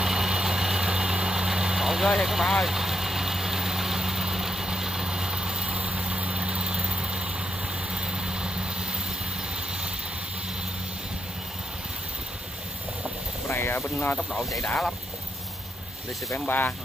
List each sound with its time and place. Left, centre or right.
0.0 s vehicle: centre
2.1 s speech: centre
2.5 s vehicle: centre
13.5 s vehicle: left
16.4 s speech: left